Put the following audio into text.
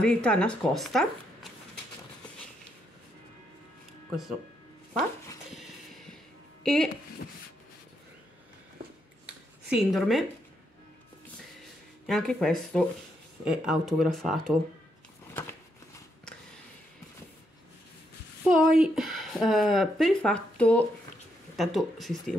Verità nascosta, questo qua, e Sindrome, e anche questo è autografato. Poi per il fatto, intanto sistemo.